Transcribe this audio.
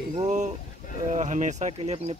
वो हमेशा के लिए अपने।